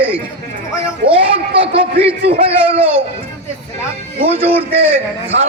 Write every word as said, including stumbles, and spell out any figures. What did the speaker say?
অন্তত পিছু হয়ে হলো হুজুরদের।